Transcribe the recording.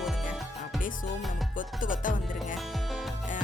போதுங்க. அப்படியே சோம்பு நமக்கு கொத்து கொத்தாக வந்துருங்க.